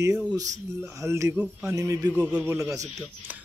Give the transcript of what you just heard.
है, उस हल्दी को पानी में भिगो कर वो लगा सकते हो।